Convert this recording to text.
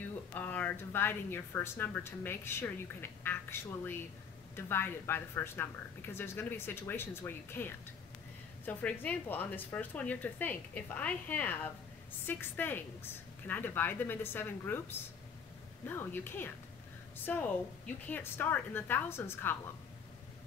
You are dividing your first number to make sure you can actually divide it by the first number, because there's going to be situations where you can't. So for example, on this first one, you have to think, if I have 6 things, can I divide them into 7 groups? No, you can't. So you can't start in the thousands column.